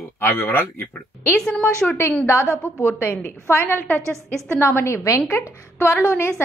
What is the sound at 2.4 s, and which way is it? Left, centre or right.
Speech, right.